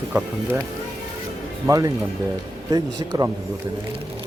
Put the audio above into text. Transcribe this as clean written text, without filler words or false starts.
같은데 말린 건데 120g 정도 되네요.